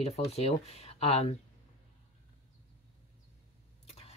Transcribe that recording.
Beautiful too.